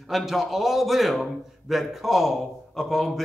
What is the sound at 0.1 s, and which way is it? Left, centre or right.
A man's voice, centre.